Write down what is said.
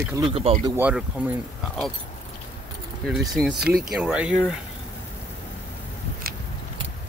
Take a look about the water coming out. Here, this thing is leaking right here.